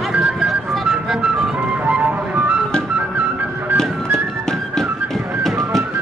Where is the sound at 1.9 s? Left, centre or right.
Right.